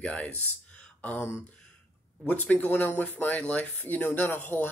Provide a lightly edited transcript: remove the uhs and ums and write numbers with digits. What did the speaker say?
Guys. What's been going on with my life? You know, not a whole